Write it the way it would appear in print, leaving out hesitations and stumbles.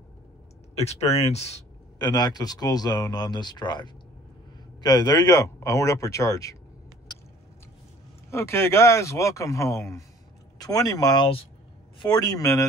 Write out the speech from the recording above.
experience an active school zone on this drive. Okay, there you go. Onward, upward charge. Okay, guys, welcome home. 20 miles, 40 minutes.